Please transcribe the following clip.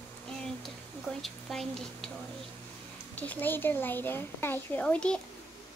And I'm going to find the toy. Just later. Guys, we already.